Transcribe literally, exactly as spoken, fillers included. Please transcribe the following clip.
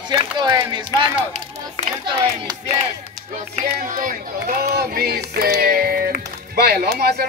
Siento en mis manos, lo siento en mis pies, lo siento en todo mi ser. Vaya, lo vamos a hacer.